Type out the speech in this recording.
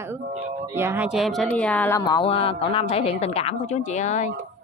Giờ hai chị em sẽ đi la mộ cậu Năm thể hiện tình cảm của chú anh chị ơi.